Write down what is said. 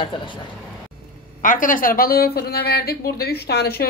Arkadaşlar. Arkadaşlar balığı fırına verdik. Burada 3 tane şöyle.